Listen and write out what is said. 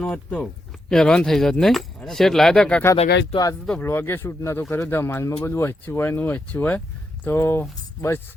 હોત તો. હેરાન થઈ જત નહીં. શેઠ લાયા હતા કાકા દગાઈ. તો આજે તો બ્લોગે શૂટ નતો કર્યો, ધમાલમાં બધું વચ્ચે હોય નું વચ્ચે હોય તો બસ.